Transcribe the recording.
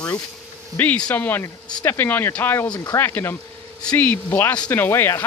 Roof. B, someone stepping on your tiles and cracking them. C, blasting away at